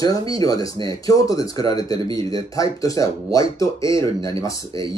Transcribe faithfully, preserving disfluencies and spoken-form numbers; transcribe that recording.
ちらのビールはですね、京都で作られているビールで、タイプとしてはホワイトエールになります。えー